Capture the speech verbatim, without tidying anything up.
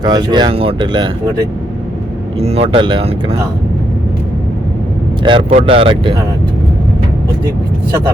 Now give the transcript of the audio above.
ഖാൽദിയ അങ്ങോട്ടല്ലേ? അങ്ങോട്ട്. ഇങ്ങോട്ടല്ലേ കാണിക്കണേ? ആ. Airport direct. ആ.